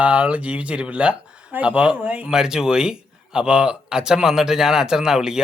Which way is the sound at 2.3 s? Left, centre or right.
Centre.